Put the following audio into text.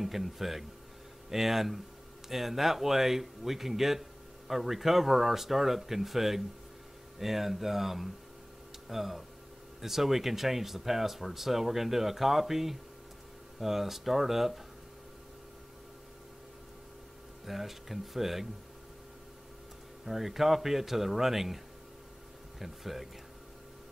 Config, and that way we can get or recover our startup config, and so we can change the password. So we're going to do a copy startup dash config, and we're going to copy it to the running config.